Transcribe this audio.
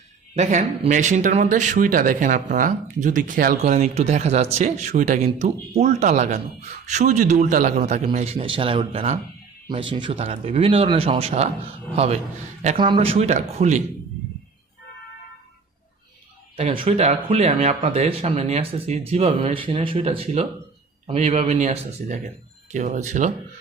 দেখেন মেশিনটার মধ্যে সুইটা দেখেন, আপনারা যদি খেয়াল করেন একটু দেখা যাচ্ছে সুইটা কিন্তু উল্টা লাগানো। সুই যদি উল্টা লাগানো থাকে মেশিনে সেলাই উঠবে না, মেশিন সুতা কাটবে, বিভিন্ন ধরনের সমস্যা হবে। এখন আমরা সুইটা খুলি। দেখেন সুইটা খুলে আমি আপনাদের সামনে নিয়ে আসতেছি, যেভাবে মেশিনের সুইটা ছিল আমি এইভাবে নিয়ে আসতেছি। দেখেন কীভাবে ছিল।